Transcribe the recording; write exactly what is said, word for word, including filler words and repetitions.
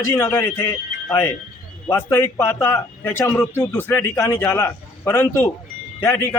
शिवाजीनगर येथे आहे. वास्तविक पाहता त्याचा मृत्यू दुसऱ्या ठिकाणी झाला, परंतु त्या ठिकाणी.